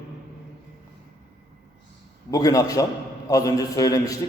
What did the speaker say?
Bugün akşam az önce söylemiştik.